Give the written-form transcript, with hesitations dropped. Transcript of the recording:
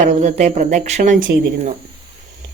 പർവ്വതത്തെ പ്രദക്ഷിണം ചെയ്തിരുന്നു.